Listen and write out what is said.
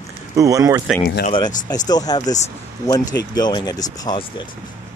Ooh, one more thing. Now that I still have this one take going, I just paused it.